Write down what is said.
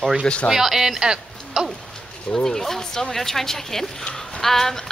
Or English time. We are in, oh, youth hostel. We're going to try and check in.